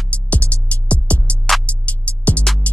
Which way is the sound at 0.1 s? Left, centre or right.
Left.